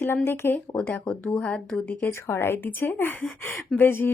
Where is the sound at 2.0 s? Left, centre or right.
Left.